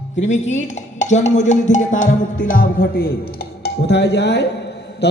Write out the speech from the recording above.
কৃমিকীট জন্মজনি থেকে তার মুক্তি লাভ ঘটে। কোথায় যায়?